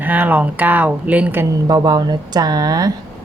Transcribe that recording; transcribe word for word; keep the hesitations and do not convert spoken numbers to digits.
ห้ารอง เก้า เล่นกันเบาๆนะจ๊ะ